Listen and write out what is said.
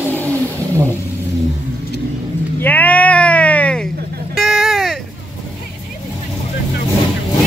Yay!